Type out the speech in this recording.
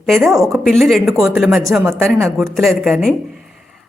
లేదా ఒక పిల్లి రెండు కోతుల మధ్య, మొత్తానికి నాకు గుర్తులేదు కానీ.